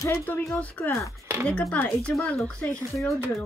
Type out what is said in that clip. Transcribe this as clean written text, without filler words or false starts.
ペントミノスクエア、入れ方16,146。